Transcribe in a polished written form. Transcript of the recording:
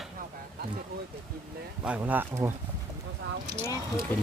ไปหมดละโอ้โห เป็น